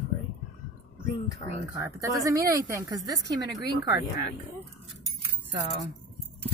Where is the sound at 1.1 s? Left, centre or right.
Centre.